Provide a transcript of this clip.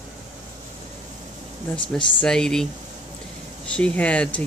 That's Miss Sadie. She had to